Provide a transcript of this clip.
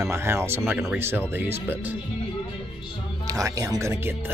In my house, I'm not going to resell these, but I am going to get the